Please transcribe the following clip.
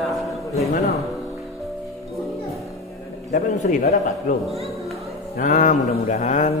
Dari mana? Dapat Unsri lah, dapat belum? Nah, mudah-mudahan.